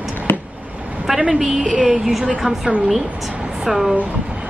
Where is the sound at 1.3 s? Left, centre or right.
Centre.